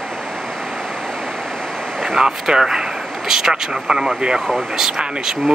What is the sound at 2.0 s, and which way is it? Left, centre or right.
Speech, centre.